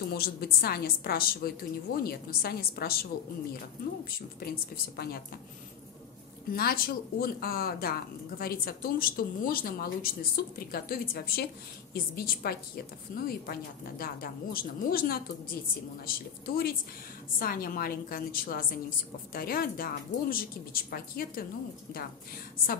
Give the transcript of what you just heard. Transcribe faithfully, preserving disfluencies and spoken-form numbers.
Может быть, Саня спрашивает у него. Нет, но Саня спрашивал у Мира. Ну, в общем, в принципе, все понятно. Начал он, а, да, говорить о том, что можно молочный суп приготовить вообще из бич-пакетов. Ну и понятно, да, да, можно, можно. Тут дети ему начали вторить. Саня маленькая начала за ним все повторять. Да, бомжики, бич-пакеты, ну, да.